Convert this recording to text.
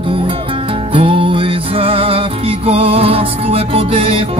Coisa que gosto é poder.